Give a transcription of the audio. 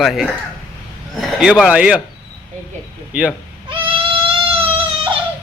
आहे. ये बाळा, ये ये.